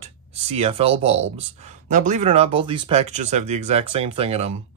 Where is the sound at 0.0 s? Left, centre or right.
Centre.